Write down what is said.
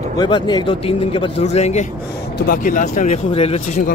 तो कोई बात नहीं, 1-2-3 दिन के बाद ज़रूर जाएंगे। तो बाकी लास्ट टाइम देखो रेलवे स्टेशन को।